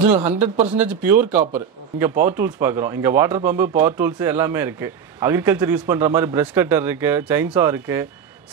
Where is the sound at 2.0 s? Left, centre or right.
Centre.